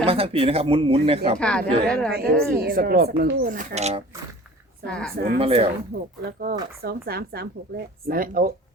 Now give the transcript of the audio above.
มาทางผีนะครับหมุนหมุนนะครับ ค่ะเดี๋ยวเดี๋ยวเดี๋ยว สักรอบหนึ่ง ครู่นะคะ ครับ 23 หมุนมาแล้ว 26แล้วก็2336และ ไหนเอา